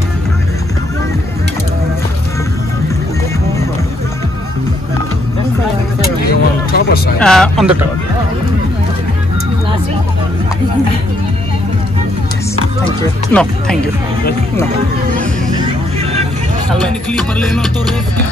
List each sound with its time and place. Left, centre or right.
6.2 s music: left
7.2 s speech: centre
13.3 s speech: centre
15.5 s vehicle: centre